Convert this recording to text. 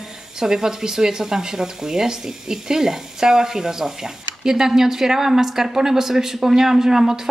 Sobie podpisuję, co tam w środku jest i tyle. Cała filozofia. Jednak nie otwierałam mascarpone, bo sobie przypomniałam, że mam otwarte.